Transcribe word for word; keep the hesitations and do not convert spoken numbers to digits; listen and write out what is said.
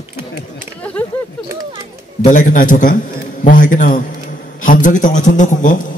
Belai naithoka mo haikeno hamjagui tonglai thung nukhungo.